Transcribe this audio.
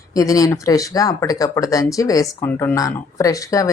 ఇది నేను ఫ్రెష్గా అప్పటికప్పుడు దంచి వేసుకుంటున్నాను. ఫ్రెష్గా.